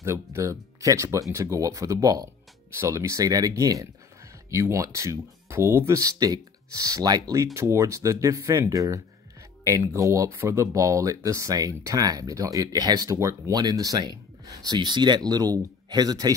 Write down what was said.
the catch button to go up for the ball. So let me say that again. You want to pull the stick slightly towards the defender and go up for the ball at the same time. It has to work one in the same. So you see that little hesitation.